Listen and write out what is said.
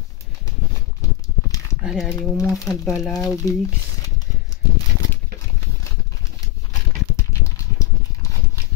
Allez, allez, au moins Falbala, Obélix.